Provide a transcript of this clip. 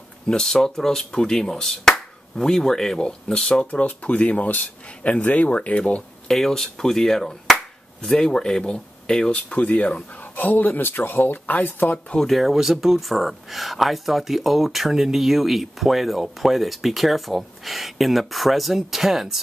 Nosotros pudimos. We were able. Nosotros pudimos. And they were able. Ellos pudieron. They were able. Ellos pudieron. Hold it, Mr. Holt. I thought poder was a boot verb. I thought the O turned into UE. Puedo, puedes. Be careful. In the present tense,